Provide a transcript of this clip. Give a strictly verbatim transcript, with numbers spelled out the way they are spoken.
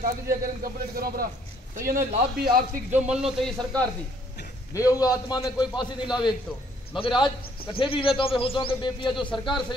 कागजिया કરીને कंप्लीट करो परा तो ये लाभ भी आर्थिक जो मिलनो चाहिए सरकार थी गयो हुआ आत्मा ने कोई पासी नहीं लावे एक तो। मगर आज कठे भी वे तो हो कि बेपिया जो सरकार।